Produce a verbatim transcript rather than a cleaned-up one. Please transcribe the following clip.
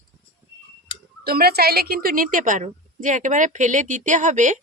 তোমরা চাইলে কিন্তু নিতে পারো, যে একেবারে ফেলে দিতে হবে।